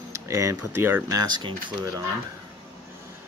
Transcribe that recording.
And put the art masking fluid on.